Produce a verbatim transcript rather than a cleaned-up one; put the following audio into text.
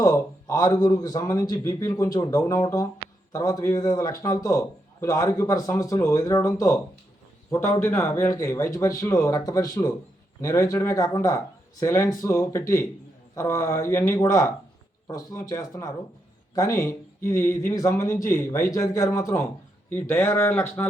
ఆరుగురికి సంబంధించి బీపీలు కొంచెం డౌన్ అవ్వటం, తర్వాత వివిధ లక్షణాలతో కొంచెం ఆరోగ్యపర సమస్యలు ఎదురవడంతో హుటాహుటిన వీళ్ళకి వైద్య పరీక్షలు, రక్త పరీక్షలు నిర్వహించడమే కాకుండా సెలైన్స్ పెట్టి తర్వాత ఇవన్నీ కూడా ప్రస్తుతం చేస్తున్నారు. కానీ ఇది దీనికి సంబంధించి వైద్యాధికారి మాత్రం ఈ డయేరియా లక్షణాలు.